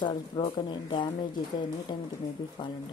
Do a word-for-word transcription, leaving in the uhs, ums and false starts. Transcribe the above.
Broken and damage is any time it may be fallen.